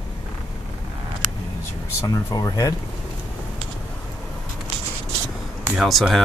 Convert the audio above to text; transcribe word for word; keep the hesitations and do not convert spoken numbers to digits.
Is your sunroof overhead. You also have